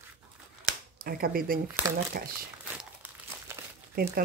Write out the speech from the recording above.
Acabei danificando a caixa. Tentando.